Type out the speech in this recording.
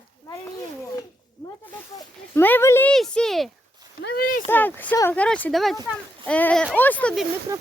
Наліво. Ми тебе Ми в лісі! Ми в лісі. Так, все, коротше, давайте. Ось тобі мікрофон.